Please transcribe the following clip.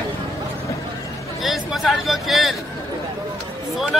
यस पछाडिको खेल। सोना।